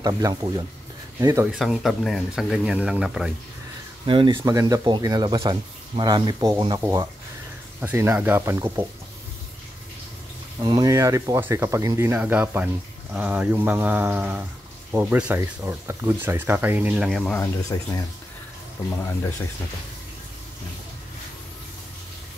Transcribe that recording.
Tub lang po yun. Ito, isang tub na yan, isang ganyan lang na fry. Ngayon is maganda po ang kinalabasan. Marami po akong nakuha kasi naagapan ko po. Ang mangyayari po kasi kapag hindi naagapan, yung mga oversize or at good size, kakainin lang yung mga undersize na yan. Itong mga undersize na to. Yan.